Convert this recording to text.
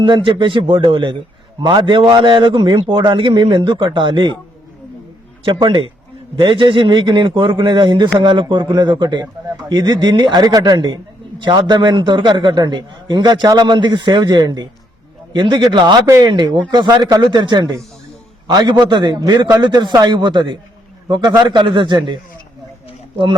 ఉందని చెప్పేసి బోర్డు ఇవ్వలేదు. మా దేవాలయాలకు మేము పోవడానికి మేము ఎందుకు కట్టాలి చెప్పండి? దయచేసి మీకు నేను కోరుకునేది, హిందూ సంఘాలకు కోరుకునేది ఒకటే, ఇది దీన్ని అరికట్టండి, సాధ్యమైనంత వరకు అరికట్టండి. ఇంకా చాలా మందికి సేవ్ చేయండి. ఎందుకు ఇట్లా ఆపేయండి? ఒక్కసారి కళ్ళు తెరచండి, ఆగిపోతుంది. మీరు కళ్ళు తెరిస్తే ఆగిపోతుంది. ఒక్కసారి కళ్ళు తెరచండి. ఓం.